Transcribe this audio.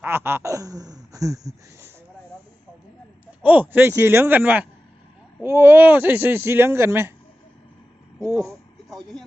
โอ้ ใส่สีเหลืองกันวะ โอ้ ใส่สีเหลืองกันไหม โอ้ เขาอยู่เฮีย